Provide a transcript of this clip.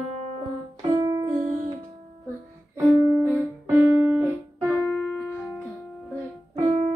O, I, D, R, E, R, E, A, D, I.